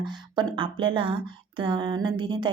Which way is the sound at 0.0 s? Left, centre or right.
Centre.